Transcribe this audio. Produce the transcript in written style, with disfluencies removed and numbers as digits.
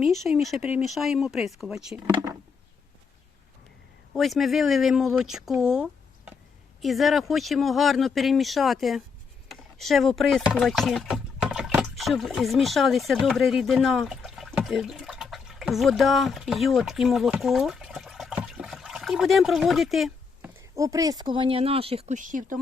Мішаємо і ще перемішаємо оприскувачі. Ось ми вилили молочко і зараз хочемо гарно перемішати ще в оприскувачі, щоб змішалися добре рідина, вода, йод і молоко. І будемо проводити оприскування наших кущів.